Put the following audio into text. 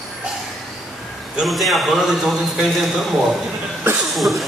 Eu não tenho a banda, então tenho que ficar inventando moda. Desculpa.